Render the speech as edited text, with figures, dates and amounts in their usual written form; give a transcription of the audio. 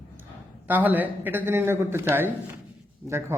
তাহলে এটা যদি নির্ণয় করতে চাই, দেখো।